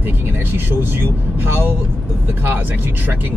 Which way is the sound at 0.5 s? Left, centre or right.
Right.